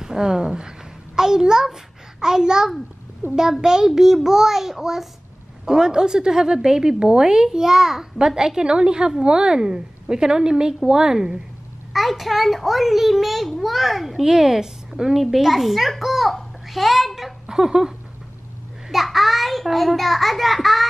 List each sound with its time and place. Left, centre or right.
0.0 s a child's voice: centre
3.2 s a child's voice: right
3.6 s a child's voice: centre
11.9 s a child's voice: centre